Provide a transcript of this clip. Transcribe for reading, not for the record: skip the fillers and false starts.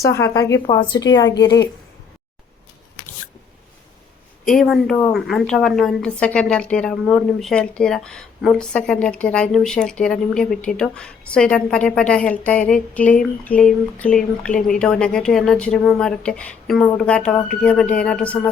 So ಹಾಗಾಗಿ positive ಆಗಿರಿ. ಈ ಒಂದು ಮಂತ್ರವನ್ನು 1 ಸೆಕೆಂಡ್ ಹೇಳ್ತೀರಾ, 3 ನಿಮಿಷ ಹೇಳ್ತೀರಾ, 3 ಸೆಕೆಂಡ್ ಹೇಳ್ತೀರಾ, 5 ನಿಮಿಷ ಹೇಳ್ತೀರಾ, ನಿಮಗೆ ಬಿಟ್ಟಿದ್ದು. ಸೊ ಇದನ್ನು ಪದೇ ಪದೇ ಹೇಳ್ತಾ ಇರಿ. ಕ್ಲೀಮ್ ಕ್ಲೀಮ್ ಕ್ಲೀಮ್ ಕ್ಲೀಮ್. ಇದು negative energy remove ಮಾಡುತ್ತೆ. ನಿಮ್ಮ ಹುಡುಗ ಅಥವಾ ಹುಡುಗಿಯ ಮಧ್ಯೆ ಏನಾದರೂ ಸಮಸ್ಯೆ.